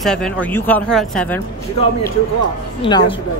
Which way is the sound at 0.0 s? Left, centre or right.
Centre.